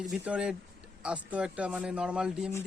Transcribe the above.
ভিতরে আস্ত একটা মানে নর্মাল ডিম।